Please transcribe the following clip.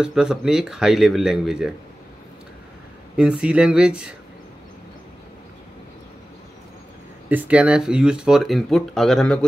अपनी एक high level language है। In C language scanf used for input. अगर हमें कोई